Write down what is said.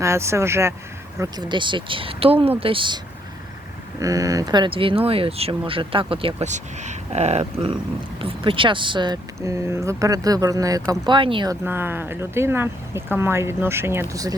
Це вже років 10 тому десь, перед війною, чи може так, от якось під час передвиборної кампанії одна людина, яка має відношення до